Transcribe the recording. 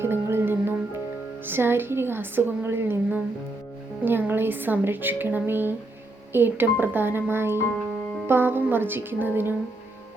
ങ്ങളിൽ നിന്നും ശാരീരിക അസുഖങ്ങളിൽ നിന്നും ഞങ്ങളെ സംരക്ഷിക്കണമേ. ഏറ്റവും പ്രധാനമായി പാപം വർജിക്കുന്നതിനും.